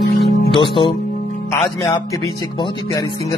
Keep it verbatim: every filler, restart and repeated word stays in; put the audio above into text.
दोस्तों, आज मैं आपके बीच एक बहुत ही प्यारी सिंगर।